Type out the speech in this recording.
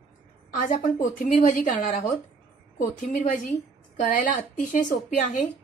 आज आपण कोथिंबीर भाजी करणार आहोत. कोथिंबीर भाजी करायला अतिशय सोपी आहे.